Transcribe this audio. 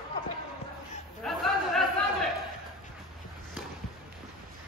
ラスト30、ラスト30。